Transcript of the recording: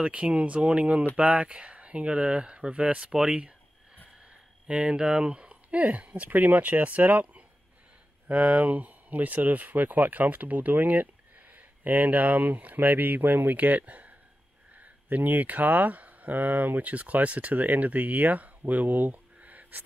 The King's awning on the back, you got a reverse spotty, and yeah, that's pretty much our setup. We're quite comfortable doing it, and maybe when we get the new car, which is closer to the end of the year, we will